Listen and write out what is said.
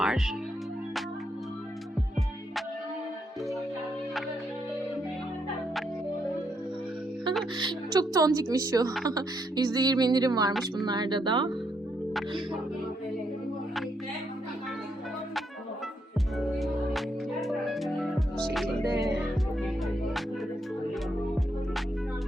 Var. Çok tontikmiş şu. %20 indirim varmış bunlarda da. Bu şekilde.